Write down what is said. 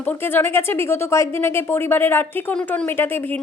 সম্পর্কে জানা গেছে, বিগত কয়েকদিন আগে পরিবারের আর্থিক অনটন মেটাতে ভিন্ন।